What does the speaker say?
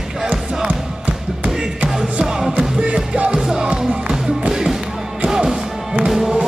Goes on, the beat goes on, the beat goes on, the beat goes on.